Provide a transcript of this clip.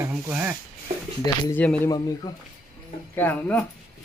हमको है, देख लीजिए मेरी मम्मी को। क्या है मम्मी?